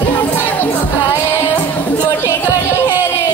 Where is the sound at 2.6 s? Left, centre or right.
Left.